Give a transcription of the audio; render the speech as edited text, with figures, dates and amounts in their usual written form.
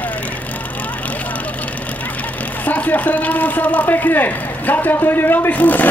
Sasia strana nám sadla pekne, zatiaľ to ide veľmi slušne.